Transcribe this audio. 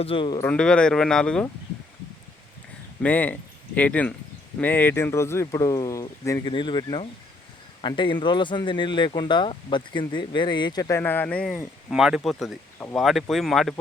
రోజు 2024 మే 18 రోజు ఇప్పుడు దీనికి నీళ్ళు పెట్టినాం. అంటే ఇన్ని రోజుల సంది నీళ్ళు లేకుండా బతికింది. వేరే ఏ చెట్టు అయినా కానీ మాడిపోతుంది, వాడిపోయి.